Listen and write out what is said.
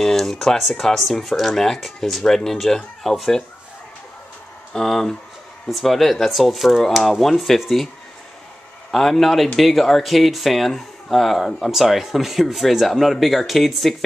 And classic costume for Ermac, his red ninja outfit. That's about it. That sold for $150. I'm not a big arcade fan. I'm sorry, let me rephrase that. I'm not a big arcade stick